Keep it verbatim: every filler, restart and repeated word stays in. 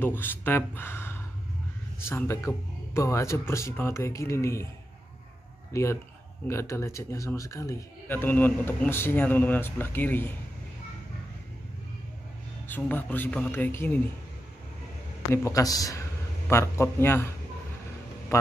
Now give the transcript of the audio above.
Untuk step sampai ke bawah aja bersih banget kayak gini nih. Lihat, nggak ada lecetnya sama sekali ya teman-teman. Untuk mesinnya teman-teman yang sebelah kiri, sumpah bersih banget kayak gini nih. Ini bekas barcode-nya.